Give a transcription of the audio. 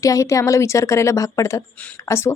आहेत त्या आम्हाला विचार करायला भाग पडतात. असो.